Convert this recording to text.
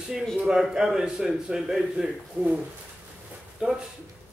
Singura care se înțelege cu toți.